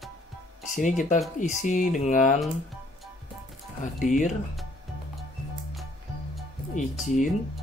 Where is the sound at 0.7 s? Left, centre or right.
Left.